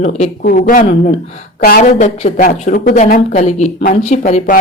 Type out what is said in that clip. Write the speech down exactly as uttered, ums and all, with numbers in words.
ఎక్కువగా నుండును. కార్యదక్షత, చురుకుదనం కలిగి మంచి పరిపాలన.